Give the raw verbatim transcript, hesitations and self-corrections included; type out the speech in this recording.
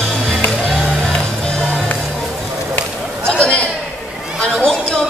ちょっとね、あの音響。